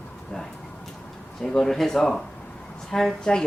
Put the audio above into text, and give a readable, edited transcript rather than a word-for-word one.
자, 제거를 해서 살짝.